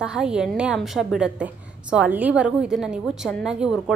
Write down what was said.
ಎಣ್ಣೆ ಅಂಶ ಬಿಡುತ್ತೆ. ಸೊ ಅಲ್ಲಿವರೆಗೂ ಇದನ್ನು ನೀವು ಚೆನ್ನಾಗಿ ಹುರ್ಕೊಳ್ಳ.